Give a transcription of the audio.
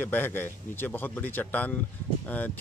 बह गए। नीचे बहुत बड़ी चट्टान।